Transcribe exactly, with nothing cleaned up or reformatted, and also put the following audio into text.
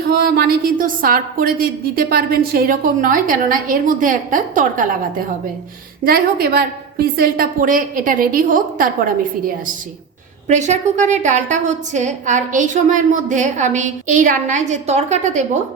হওয়া মানে কিন্তু সার্ভ করে দিতে পারবেন সেই রকম নয়, কেননা এর মধ্যে একটা তড়কা লাগাতে হবে। যাই হোক, এবার হুইসেলটা পরে এটা রেডি হোক, তারপর আমি ফিরে আসছি। প্রেশার কুকারে ডালটা হচ্ছে, আর এই সময়ের মধ্যে আমি এই রান্নায় যে তড়কাটা দেব।